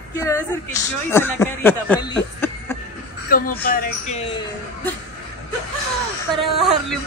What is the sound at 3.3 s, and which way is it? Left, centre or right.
Speech, left.